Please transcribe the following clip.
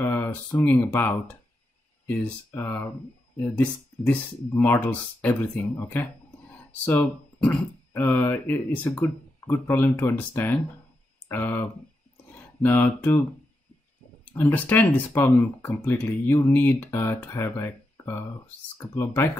swinging about is this models everything. Okay, so it's a good problem to understand. Now to understand this problem completely, you need to have a couple of